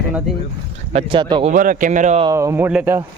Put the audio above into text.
નથી. અચ્છા, તો ઉભો રહો, કેમેરો મૂડ લેતા.